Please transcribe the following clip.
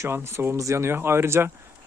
Şu an sobamız yanıyor. Ayrıca